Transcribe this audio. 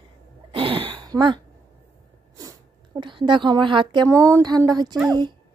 মা দেখো আমার হাত কেমন ঠান্ডা হচ্ছে।